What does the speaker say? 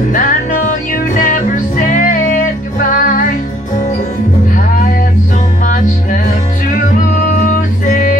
And I know you never said goodbye. I had so much left to say.